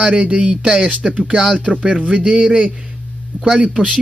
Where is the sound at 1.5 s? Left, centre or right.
Left.